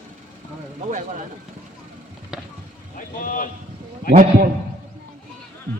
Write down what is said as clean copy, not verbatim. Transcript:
White ball.